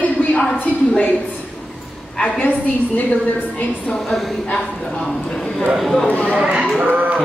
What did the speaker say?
We articulate. I guess these nigga lips ain't so ugly after all.